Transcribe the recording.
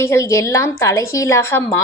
எல்லாம் தலைகீழாக.